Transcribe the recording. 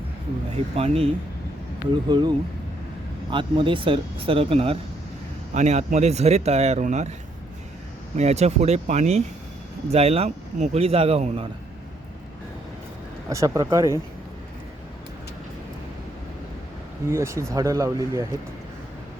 हे पाणी हळूहळू आतमध्ये सरकणार आणि आतमध्ये झरे तयार होणार. मग याच्या पुढे पाणी जायला मोकळी जागा होणार. अशा प्रकारे ही अशी झाडं लावलेली आहेत.